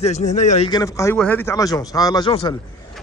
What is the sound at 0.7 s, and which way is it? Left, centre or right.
Speech, centre.